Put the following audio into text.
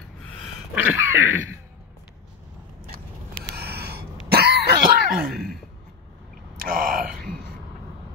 Ah.